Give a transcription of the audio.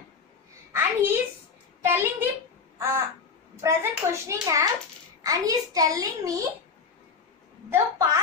And he is telling the present questioning app, and he is telling me the past.